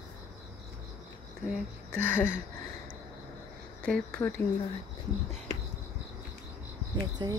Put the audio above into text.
또 여기도 들풀인 것 같은데. 네, 저희.